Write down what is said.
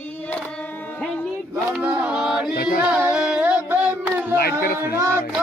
Light.